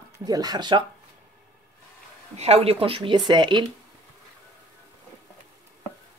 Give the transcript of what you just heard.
ديال الحرشه، نحاول يكون شوية سائل.